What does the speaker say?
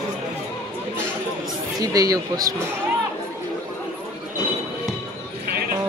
सिधै यो पोस्टमा।